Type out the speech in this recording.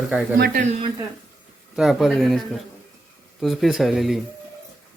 काय करायचं? Mutton, mutton. तुझ्या पद्धतीनेच कर, तुझं पीस आलेली.